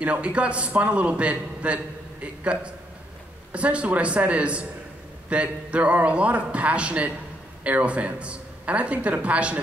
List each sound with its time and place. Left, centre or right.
0.0 s a woman's voice: right